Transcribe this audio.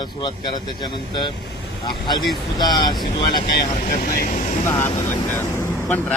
सुरुवात करा. त्याच्यानंतर हळदीसुद्धा शिजवायला काही हरकत नाही, पुन्हा आता लक्षात पण.